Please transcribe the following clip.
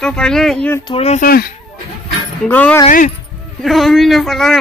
तो पहले ये थोड़ा सा गोबर है जो मम्मी ने पला।